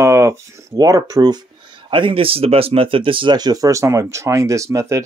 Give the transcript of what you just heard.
Waterproof. I think this is the best method. This is actually the first time I'm trying this method.